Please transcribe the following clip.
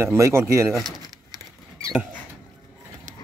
Mấy con kia nữa.